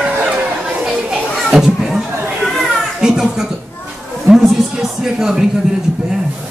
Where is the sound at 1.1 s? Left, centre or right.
Centre.